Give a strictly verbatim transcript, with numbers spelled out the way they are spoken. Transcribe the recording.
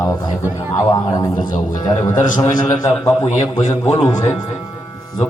આવા ભાઈબંધ આવા આંગણાની અંદર જવું હોય ત્યારે વધારે સમય ન લેતા બાપુ એક ભજન બોલવું છે. જો.